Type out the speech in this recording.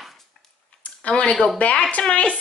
I want to go back to my